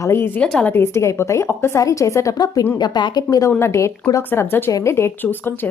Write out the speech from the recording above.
చాలా ఈజీగా చాలా టేస్టీగా అయిపోతాయి. ఒక్కసారి చేసేటప్పుడు ఆ ప్యాకెట్ మీద ఉన్న డేట్ కూడా ఒకసారి అబ్జర్వ్ చేయండి. డేట్ చూసుకొని.